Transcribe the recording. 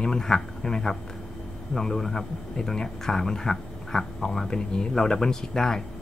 นี้มันหักใช่ไหมครับ ลองดูนะครับไอ้ตรงเนี้ยขามันหักออกมาเป็นอย่างนี้ เรา double click ได้